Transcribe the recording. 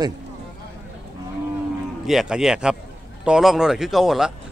แยกก็แยกครับ ต่อรองเราได้คือเก่าหั่นละ